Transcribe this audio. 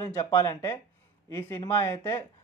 చెప్పాలంటే ఈ సినిమా అయితే